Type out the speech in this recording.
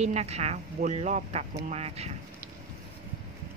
นะคะวนรอบกลับลงมาค่ะ